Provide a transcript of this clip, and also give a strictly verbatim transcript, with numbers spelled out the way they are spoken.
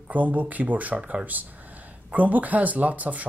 Chromebook keyboard shortcuts. Chromebook has lots of